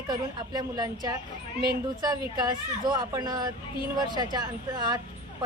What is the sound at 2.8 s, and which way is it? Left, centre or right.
A woman's voice, centre.